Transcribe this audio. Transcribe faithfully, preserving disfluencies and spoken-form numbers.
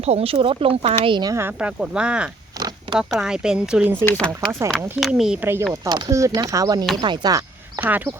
ผงชูรสลงไปนะคะ ปรากฏว่า ก็กลายเป็นจุลินทรีย์สังเคราะห์แสงที่มีประโยชน์ต่อพืชนะคะ วันนี้ต่ายจะพาทุก